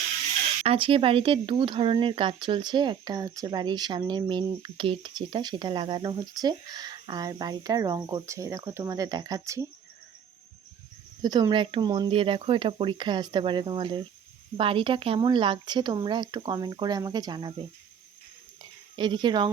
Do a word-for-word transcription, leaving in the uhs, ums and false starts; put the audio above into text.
আজকে বাড়িতে দু ধরনের কাজ চলছে। একটা হচ্ছে বাড়ির সামনের মেন গেট যেটা, সেটা লাগানো হচ্ছে, আর বাড়িটা রং করছে। দেখো তোমাদের দেখাচ্ছি, তো তোমরা একটু মন দিয়ে দেখো, এটা পরীক্ষায় আসতে পারে তোমাদের। বাড়িটা কেমন লাগছে তোমরা একটু কমেন্ট করে আমাকে জানাবে। এদিকে রং।